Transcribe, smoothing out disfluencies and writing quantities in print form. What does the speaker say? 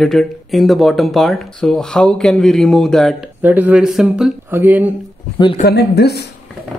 In the bottom part. So how can we remove that? That is very simple. Again, we'll connect this.